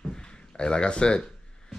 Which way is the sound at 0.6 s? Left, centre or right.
Left.